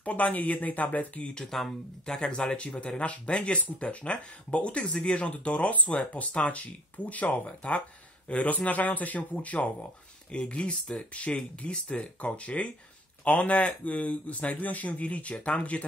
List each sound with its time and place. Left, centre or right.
0.0 s speech: left
1.2 s speech: centre
2.4 s speech: left
10.3 s speech: left